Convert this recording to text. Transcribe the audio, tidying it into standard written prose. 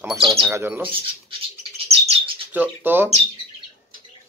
আমার সঙ্গে থাকার জন্য। তো।